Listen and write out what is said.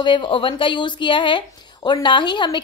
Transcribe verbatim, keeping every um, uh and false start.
Oven का use किया है और ना ही हमें।